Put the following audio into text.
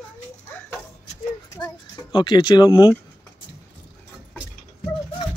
Okay, chalo move.